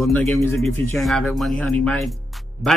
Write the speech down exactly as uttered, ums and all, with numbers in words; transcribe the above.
Nan gen mizik li featuring avèk Money Honey Mike.